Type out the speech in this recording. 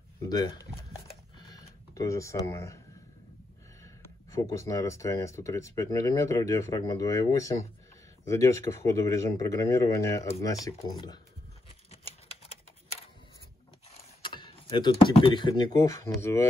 D. То же самое. Фокусное расстояние 135 мм, диафрагма 2,8. Задержка входа в режим программирования 1 секунда. Этот тип переходников называется.